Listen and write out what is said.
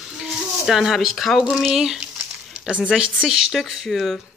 Dann habe ich Kaugummi. Das sind 60 Stück für